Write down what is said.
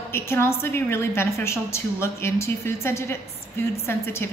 It can also be really beneficial to look into food sensitivity.